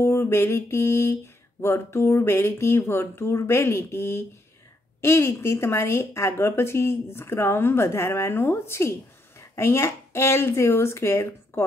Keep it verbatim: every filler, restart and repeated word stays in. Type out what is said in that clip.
બે લીટી, વર્તુળ, બે લીટી, વર્તુળ, બે લીટી. એ રીતે તમારે આગળ પછી ક્રમ વધારવાનો છે. અહીંયા એલ જેવો સ્ક્વેર.